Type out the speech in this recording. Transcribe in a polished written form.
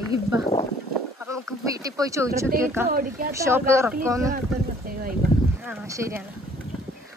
അപ്പൊ നമുക്ക് വീട്ടിൽ പോയി ചോദിച്ചു നോക്കാം ഷോപ്പ് തുറക്കുമെന്ന്. ആ ശരിയാണ്.